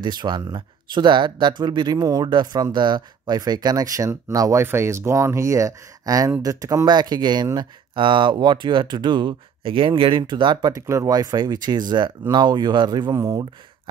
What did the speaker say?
This one, so that will be removed from the Wi-Fi connection. Now Wi-Fi is gone here, and to come back again, what you have to do, again get into that particular Wi-Fi which is now you have removed.